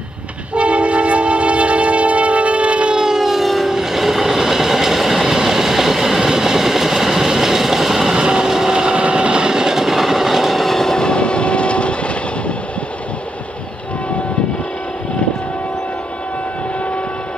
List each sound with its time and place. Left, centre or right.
0.6 s train: right
3.3 s train: centre
8.1 s train: right; by 12.5 s left